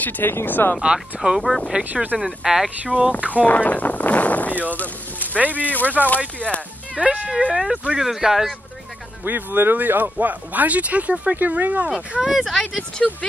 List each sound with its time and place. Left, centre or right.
0.0 s speech: left
0.7 s speech: centre
2.1 s speech: centre
2.9 s speech: right
3.3 s speech: left
4.7 s a sound: left
5.4 s speech: right
5.7 s speech: left
7.0 s speech: right
8.0 s speech: centre
9.2 s speech: right
12.2 s speech: centre
13.0 s speech: centre